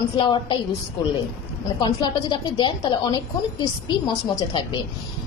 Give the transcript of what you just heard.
কর্নফ্লাওয়ারটা use করলে, মানে কর্নফ্লাওয়ারটা যদি আপনি দেন তাহলে অনেকক্ষণ ক্রিস্পি মচমচে থাকবে।